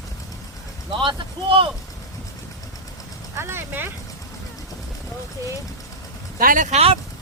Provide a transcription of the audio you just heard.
รอสักครู่ อร่อยไหมโอเค ได้แล้วครับ